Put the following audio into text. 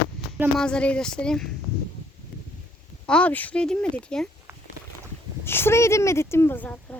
Şöyle manzarayı göstereyim. Abi şuraya değil mi dedi ya? Şuraya değil mi dedim arkadaşlar.